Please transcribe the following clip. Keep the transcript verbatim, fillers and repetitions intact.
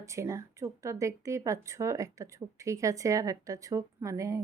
পাচ্ছি না। চোখটা দেখতেই পাচ্ছ, একটা চোখ ঠিক আছে আর একটা চোখ মানে।